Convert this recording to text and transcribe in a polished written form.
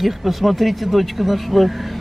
Посмотрите, дочка нашла.